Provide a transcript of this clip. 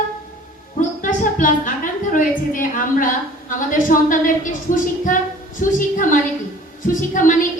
প্রত্যাশা প্লাস আকাঙ্ক্ষা রয়েছে যে আমরা আমাদের সন্তানদেরকে সুশিক্ষা, সুশিক্ষা মানে কি? সুশিক্ষা মানে